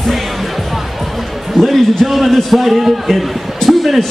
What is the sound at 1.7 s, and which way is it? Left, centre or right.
A man's voice, centre.